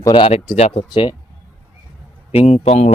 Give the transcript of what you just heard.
পরে আরেকটি জাত হচ্ছে পিংপং।